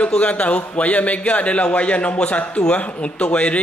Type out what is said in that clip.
Korang tahu, wayar Mega adalah wayar nombor 1 untuk wiring.